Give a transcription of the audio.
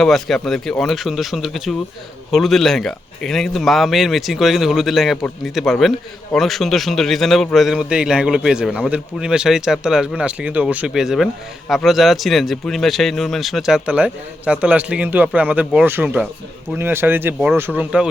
আজকে আপনাদেরকে অনেক সুন্দর সুন্দর কিছু হলুদের লেহেঙ্গা, এখানে কিন্তু মা মেয়ের ম্যাচিং করে কিন্তু হলুদের লেহেঙ্গা নিতে পারবেন। অনেক সুন্দর সুন্দর রিজনেবল প্রাইসের মধ্যে এই লেহেঙ্গাগুলো পেয়ে যাবেন। আমাদের পূর্ণিমা শাড়ি চারতলা আসবেন, আসলে কিন্তু অবশ্যই পেয়ে যাবেন। আপনারা যারা চিনেন যে পূর্ণিমা শাড়ি নূর ম্যানশনের চারতলায় আসলে কিন্তু আপনারা আমাদের বড় শোরুমটা, পূর্ণিমা শাড়ির যে বড় শোরুমটা, ওই